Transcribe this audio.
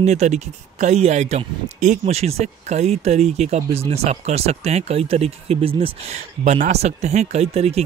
तरीके के कई आइटम, एक मशीन से कई तरीके का बिजनेस आप कर सकते हैं, कई तरीके के बिजनेस बना सकते हैं, कई तरीके।